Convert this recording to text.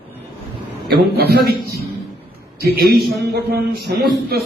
এবং কথা দিচ্ছি যে এই সংগঠন সমস্ত।